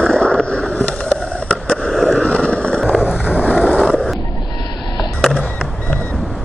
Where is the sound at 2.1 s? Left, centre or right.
Left.